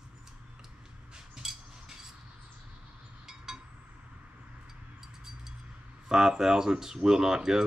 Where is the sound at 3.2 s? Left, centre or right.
Centre.